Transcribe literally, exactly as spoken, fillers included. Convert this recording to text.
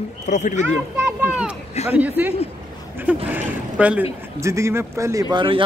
Profit with you. What do you see? पहले जिंदगी में पहली बार।